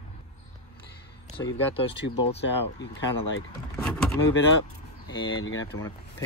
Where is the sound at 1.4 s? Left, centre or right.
Centre.